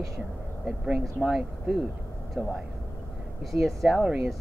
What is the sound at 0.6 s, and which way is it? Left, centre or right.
Speech, centre.